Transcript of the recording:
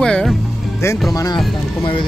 Square, dentro Manhattan, come avete